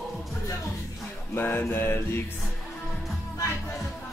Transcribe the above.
Menelix.